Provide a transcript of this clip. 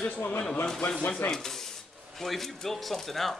Just one window, one pane. Well, if you built something out.